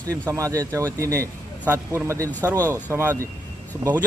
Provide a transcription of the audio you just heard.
मुस्लिम समाजाच्या वतीने सातपूरमधील सर्व समाज बहुजन.